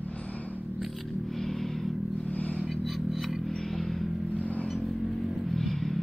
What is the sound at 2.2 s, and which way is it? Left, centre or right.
Vehicle, left.